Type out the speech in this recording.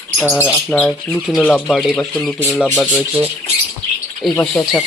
আপনার lutino lovebird, এই পাশে লুটিনো লাভবার্ড রয়েছে, এই পাশে আছে।